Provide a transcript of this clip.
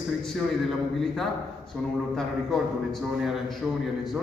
Restrizioni della mobilità sono un lontano ricordo, le zone arancioni e le zone.